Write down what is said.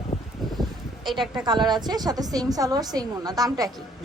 এটা একটা কালার আছে, সাথে সেম সালোয়ার সেম ওড়না, দামটা একই।